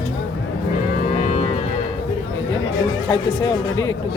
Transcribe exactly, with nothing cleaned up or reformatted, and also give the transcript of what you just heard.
এই যে দুধ খাইতেছে অলরেডি, একটু।